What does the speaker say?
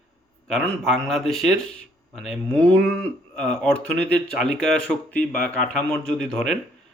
কারণ বাংলাদেশের মানে মূল অর্থনীতির চালিকা শক্তি বা কাঠামোর যদি ধরেন,